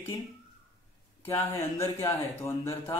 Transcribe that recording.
लेकिन क्या है अंदर, क्या है? तो अंदर था।